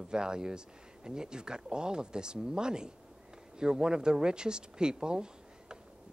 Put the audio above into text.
Values, and yet you've got all of this money. You're one of the richest people.